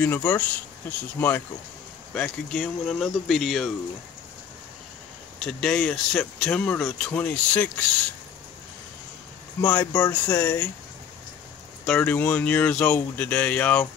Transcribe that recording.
Universe, this is Michael, back again with another video. Today is September the 26th, my birthday. 31 years old today, y'all.